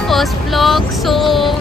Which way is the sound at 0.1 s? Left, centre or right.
Centre.